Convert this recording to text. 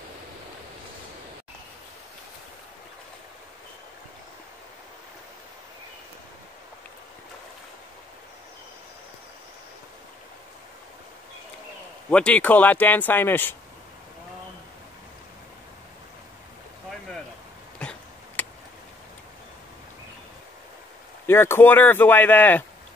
What do you call that dance, Hamish? Toe murder. You're a quarter of the way there.